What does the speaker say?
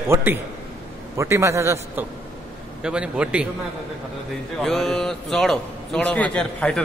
भोटी, भोटी माछा जस्तो। यो पनि भोटी, यो चडो, चडो माछा। फाइटर।